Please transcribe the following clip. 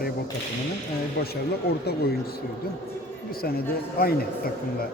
Voleybol takımının başarılı ortak oyuncusuydum. Bu sene de aynı takımla.